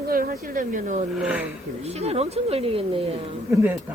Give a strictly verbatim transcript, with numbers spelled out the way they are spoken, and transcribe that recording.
걸 하시려면은 뭐 시간 엄청 걸리겠네요. 근데.